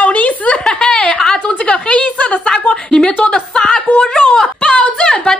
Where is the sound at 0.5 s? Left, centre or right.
Left.